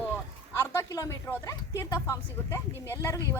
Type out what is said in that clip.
ಅರ್ಧ ಕಿಲೋಮೀಟ್ರ್ ಹೋದರೆ ತೀರ್ಥ ಫಾರ್ಮ್ ಸಿಗುತ್ತೆ. ನಿಮ್ಮೆಲ್ಲರಿಗೂ.